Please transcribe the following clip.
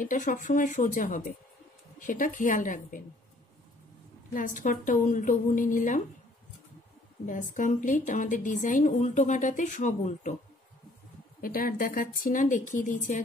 এটা সবসময় সোজা হবে, সেটা খেয়াল রাখবেন। লাস্ট ঘরটা উল্টো বুনে নিলাম, ব্যাস কমপ্লিট আমাদের ডিজাইন। উল্টো কাটাতে সব উল্টো, এটা আর দেখাচ্ছি না, দেখিয়ে দিয়েছি।